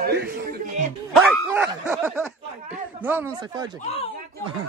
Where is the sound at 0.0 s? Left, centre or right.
Right.